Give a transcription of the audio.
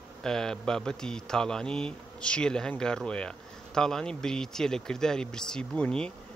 بابەتی تاڵانی چییە لە هەنگا ڕۆیە؟ تاڵانی بریتییە لە کرداری برسیبوونی.